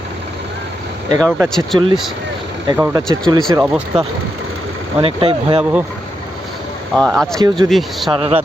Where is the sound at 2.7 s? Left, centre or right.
Centre.